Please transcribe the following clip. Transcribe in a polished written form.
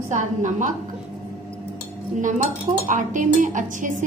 अनुसार नमक। नमक को आटे में अच्छे से